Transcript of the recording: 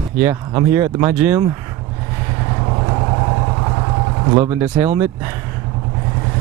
Yeah, I'm here at my gym. Loving this helmet.